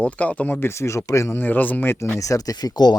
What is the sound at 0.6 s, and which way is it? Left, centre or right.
Speech, left.